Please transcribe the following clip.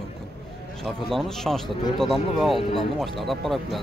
Mumkin. Shofyorlarimiz ishonchli, 4 odamli va 6 odamli mashinalarda olib borib.